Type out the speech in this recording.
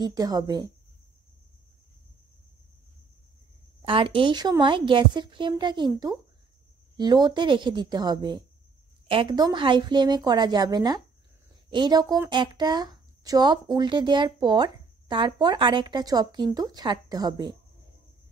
দিতে হবে। আর এই সময় গ্যাসের ফ্লেমটা কিন্তু লোতে রেখে দিতে হবে, একদম হাই ফ্লেমে করা যাবে না। এই রকম একটা চপ উল্টে দেওয়ার পর তারপর আর একটা চপ কিন্তু ছাড়তে হবে।